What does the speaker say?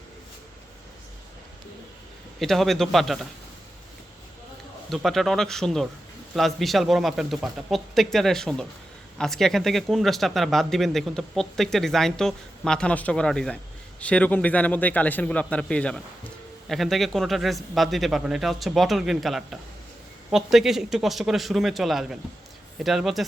এটা হবে দোপাট্টাটা। দোপাট্টাটা অনেক সুন্দর, প্লাস বিশাল বড় মাপের দোপাট্টা। প্রত্যেকটা ড্রেস সুন্দর। আজকে এখান থেকে কোন ড্রেসটা আপনারা বাদ দিবেন দেখুন তো, প্রত্যেকটা ডিজাইন তো মাথা নষ্ট করা ডিজাইন। সেরকম ডিজাইনের মধ্যে এই কালেকশনগুলো আপনারা পেয়ে যাবেন। এখান থেকে কোনোটা ড্রেস বাদ দিতে পারবেন। এটা হচ্ছে বটল গ্রিন কালারটা। প্রত্যেকে একটু কষ্ট করে শোরুমে চলে আসবেন। এটা আসবে হচ্ছে।